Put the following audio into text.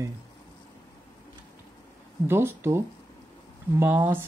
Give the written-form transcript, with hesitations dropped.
दोस्तों, मांस।